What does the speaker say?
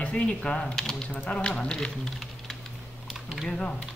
쓰이니까 제가 따로 하나 만들겠습니다. 여기에서.